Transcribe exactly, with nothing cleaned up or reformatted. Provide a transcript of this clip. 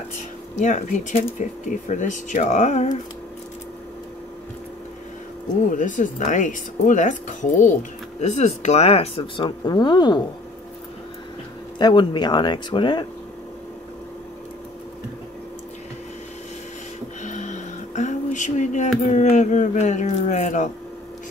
Yeah, I paid ten fifty for this jar. Ooh, this is nice. Ooh, that's cold. This is glass of some... Ooh. That wouldn't be onyx, would it? I wish we never, ever met her at all.